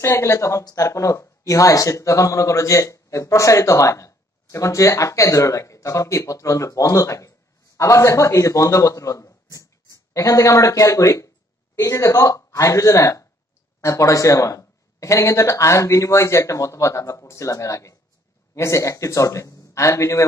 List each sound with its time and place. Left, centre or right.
0.0 s speech: left